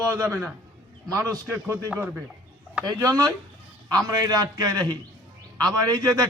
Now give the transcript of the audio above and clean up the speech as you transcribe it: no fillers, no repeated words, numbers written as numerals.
পাওয়া যাবে না, মানুষকে ক্ষতি করবে। এই জন্যই আমরা এটা আটকায় রাখি। আবার এই যে।